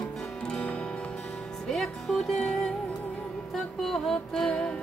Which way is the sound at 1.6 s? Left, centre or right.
Centre.